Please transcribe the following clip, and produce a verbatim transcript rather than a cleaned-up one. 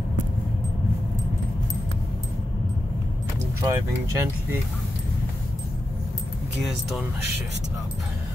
Driving gently, gears don't shift up.